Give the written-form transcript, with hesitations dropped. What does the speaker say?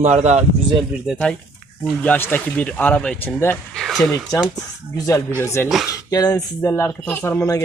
Bunlar da güzel bir detay. Bu yaştaki bir araba içinde çelik jant güzel bir özellik. Gelen sizlerle arka tasarımına.